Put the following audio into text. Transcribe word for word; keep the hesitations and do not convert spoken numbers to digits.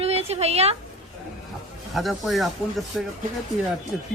হয়েছে ভাইয়া? হাজার পঞ্চাশ টাকা থেকে।